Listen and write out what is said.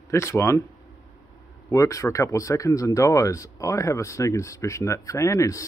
This one works for a couple of seconds and dies. I have a sneaking suspicion that fan is